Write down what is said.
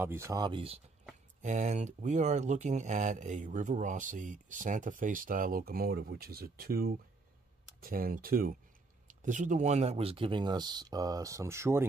Hobbies, and we are looking at a Rivarossi Santa Fe style locomotive, which is a 210-2. This was the one that was giving us some shorting.